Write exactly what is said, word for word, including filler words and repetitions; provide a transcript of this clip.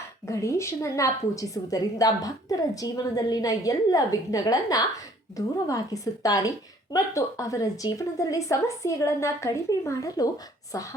ಗಣೇಶನನ್ನ ಪೂಜಿಸುವುದರಿಂದ ಭಕ್ತರ ಜೀವನದಲ್ಲಿನ ಎಲ್ಲ ವಿಘ್ನಗಳನ್ನು ದೂರವಾಗಿಸುತ್ತಾನೆ ಮತ್ತು ಅವರ ಜೀವನದಲ್ಲಿ ಸಮಸ್ಯೆಗಳನ್ನು ಕಡಿಮೆ ಮಾಡಲು ಸಹಾಯ.